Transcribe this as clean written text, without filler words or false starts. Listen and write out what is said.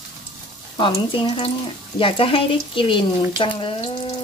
หอมจริงๆนะคะเนี่ยอยากจะให้ได้กลิ่นจังเล